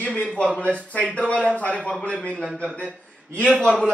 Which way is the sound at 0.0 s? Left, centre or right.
Left.